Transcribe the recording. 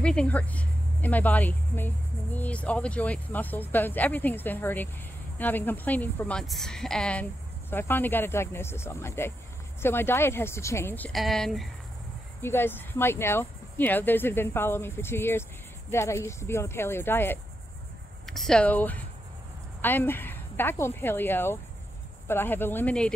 Everything hurts in my body. My knees, all the joints, muscles, bones, everything has been hurting. And I've been complaining for months. And so I finally got a diagnosis on Monday. So my diet has to change. And you guys might know, those that have been following me for 2 years, that I used to be on a paleo diet. So I'm back on paleo, but I have eliminated